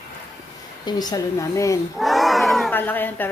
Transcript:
Ito yung salon namin. Hindi naman kalakihan pero